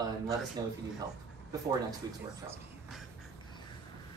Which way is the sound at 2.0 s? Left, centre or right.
Centre.